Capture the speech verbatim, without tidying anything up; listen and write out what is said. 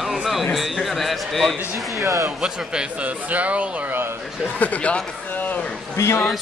I don't know, man. You gotta ask Dave. Oh, did you see uh, what's her face? Uh, Cheryl or uh, Beyonce? Or Beyonce.